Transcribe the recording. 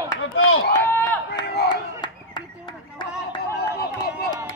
Good ball. Keep doing it. Go hard, go hard.